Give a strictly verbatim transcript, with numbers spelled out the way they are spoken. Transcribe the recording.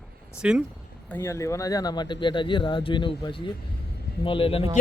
Scene અહીંયા લેવાના છે, આના માટે બેઠા છીએ, રાહ જોઈને ઊભા છીએ. મળે એટલે.